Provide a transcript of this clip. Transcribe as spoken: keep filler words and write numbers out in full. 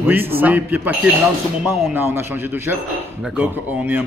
Oui, oui, pied paquet. Mais là, en ce moment, on a, on a changé de chef. Donc, on est un